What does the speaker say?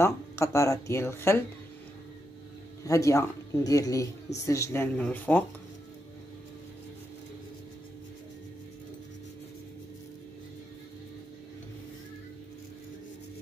قطرات ديال الخل. غادي ندير ليه الزنجلان من الفوق.